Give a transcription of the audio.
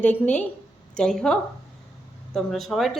নেই। যাই হোক, তোমরা সবাই।